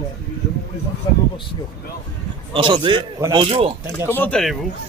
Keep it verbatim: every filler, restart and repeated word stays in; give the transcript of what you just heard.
Je vous présente Pablo Borsigno. Enchanté, Voilà. Bonjour. Comment allez-vous?